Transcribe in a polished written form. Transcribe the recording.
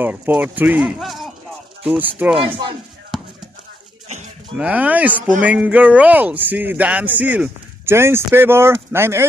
4-3. Too strong. Nice. Puminger roll. Si Dansil. Change favor. 9-8.